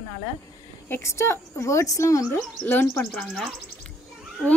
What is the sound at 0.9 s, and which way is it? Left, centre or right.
Speech, left.